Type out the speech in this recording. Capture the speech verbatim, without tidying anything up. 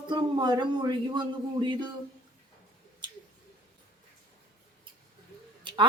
മരം ഒഴുകി വന്നു കൂടിയത്. ആ.